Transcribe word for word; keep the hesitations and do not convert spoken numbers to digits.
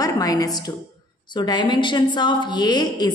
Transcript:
Minus two. So dimensions of A is